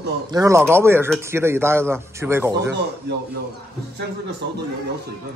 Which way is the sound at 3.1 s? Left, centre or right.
Right.